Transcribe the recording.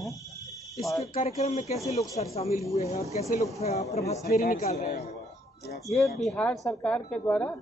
इस कार्यक्रम में कैसे लोग सर शामिल हुए हैं और कैसे लोग प्रभात फेरी निकाल रहे हैं? ये बिहार सरकार के द्वारा।